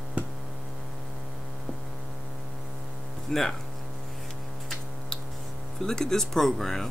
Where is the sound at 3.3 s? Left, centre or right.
Centre.